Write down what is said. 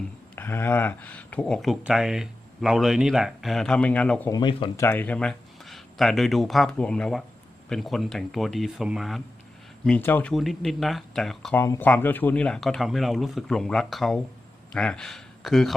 ถูกอกถูกใจเราเลยนี่แหละถ้าไม่งั้นเราคงไม่สนใจใช่ไหม แต่โดยดูภาพรวมแล้วว่าเป็นคนแต่งตัวดี smart มีเจ้าชู้นิดๆนะแต่ความเจ้าชู้นี่แหละก็ทำให้เรารู้สึกหลงรักเขา คือเขา